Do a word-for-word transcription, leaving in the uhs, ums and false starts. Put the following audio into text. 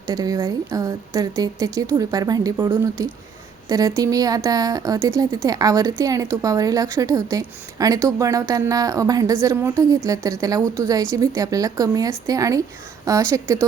रविवारी, तर ते त्याची थोडीफार भांडी पडून होती, तर ती मी आता तिथल्या तिथे आवरते आणि तुपावरही लक्ष ठेवते. आणि तूप बनवताना भांडं जर मोठं घेतलं तर त्याला उतू जायची भीती आपल्याला कमी असते आणि शक्यतो.